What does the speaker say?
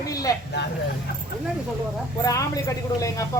இல்ல. என்னடி சொல்ல வர? ஒரு ஆம்பளை கட்டி கொடுக்கல எங்க அப்பா.